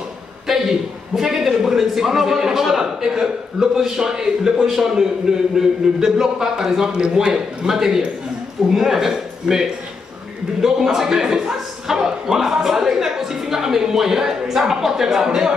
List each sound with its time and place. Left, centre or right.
0.5 s a man's voice: centre
7.0 s a man's voice: right
7.6 s a man's voice: centre